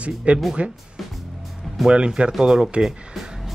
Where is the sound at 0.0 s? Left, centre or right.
Right.